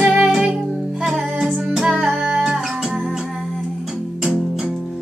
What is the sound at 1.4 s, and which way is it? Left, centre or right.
Music, centre.